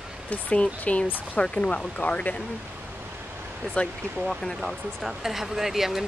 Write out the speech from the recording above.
The St. James Clerkenwell Garden. There's like people walking their dogs and stuff. And I have a good idea. I'm gonna